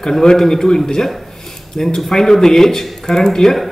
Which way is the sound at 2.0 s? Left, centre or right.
Centre.